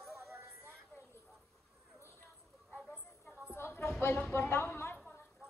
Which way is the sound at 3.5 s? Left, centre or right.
Left.